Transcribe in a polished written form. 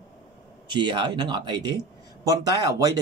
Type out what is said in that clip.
ជាហើយហ្នឹងអត់អីទេប៉ុន្តែអ្វីដែល